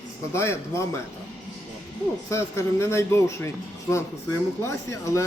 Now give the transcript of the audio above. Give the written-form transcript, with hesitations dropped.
Складає 2 метри. От. Ну, це, скажімо, не найдовший шланг у своєму класі, але.